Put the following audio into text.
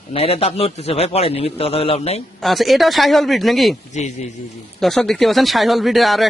না, এটা দাঁত নড়তেছে ভাই, পড়েনি, মিথ্যা কথা বলে লাভ নাই। আচ্ছা, এটাও শাহিওয়াল ব্রিড নাকি? জি জি জি জি। দর্শক দেখতে পাচ্ছেন শাহিওয়াল ব্রিডের আরো।